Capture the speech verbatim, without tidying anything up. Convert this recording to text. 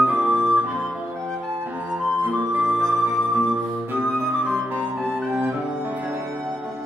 (no speech)